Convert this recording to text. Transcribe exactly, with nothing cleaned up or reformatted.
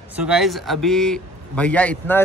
So guys अभी भैया इतना।